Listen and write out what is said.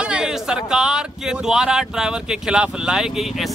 सरकार के द्वारा ड्राइवर के खिलाफ लाई गई।